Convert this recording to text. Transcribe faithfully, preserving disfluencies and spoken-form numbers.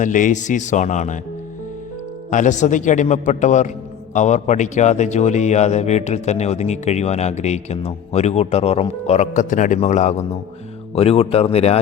Lazy സോണാണ്. അലസതയ്ക്ക് അടിമപ്പെട്ടവർ അവർ പഠിക്കാതെ, ജോലി ചെയ്യാതെ വീട്ടിൽ തന്നെ ഒതുങ്ങിക്കഴിയുവാൻ ആഗ്രഹിക്കുന്നു. ഒരു കൂട്ടർ ഉറ ഉറക്കത്തിനടിമകളാകുന്നു. ഒരു കൂട്ടർ നിരാശ.